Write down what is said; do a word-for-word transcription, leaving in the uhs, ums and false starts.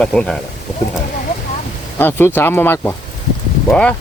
ศูนย์ห้าล่ะบ่ศูนย์ห้า อ่าศูนย์สามมามักบ่ บ่